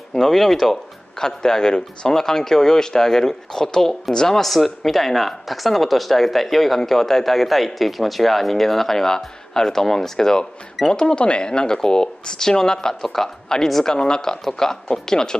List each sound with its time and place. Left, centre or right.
0.1 s speech: centre
4.5 s speech: centre
13.9 s speech: centre